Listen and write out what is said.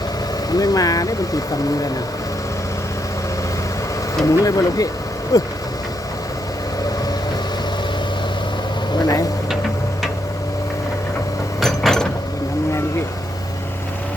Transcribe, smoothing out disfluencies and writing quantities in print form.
มันไม่มาเนี่ยมันติดฝั่งนี้เลยนะ หมุนเลยบ่ลูกพี่ ไปไหน ทำยังไงลูกพี่